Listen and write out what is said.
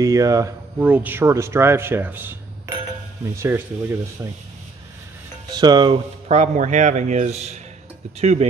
The world's shortest driveshafts. I mean, seriously, look at this thing. So the problem we're having is the tubing.